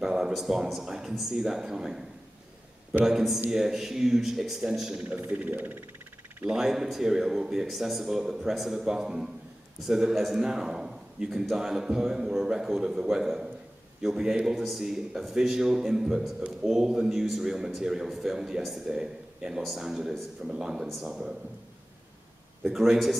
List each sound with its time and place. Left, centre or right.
0.0 s speech: centre
3.1 s a man's voice: centre
5.1 s speech: right
6.5 s a man's voice: centre
22.7 s speech: centre